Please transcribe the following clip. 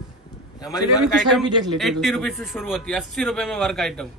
हमारी work item 80 rupees से शुरू होती है, 80 रुपए में वर्क आइटम।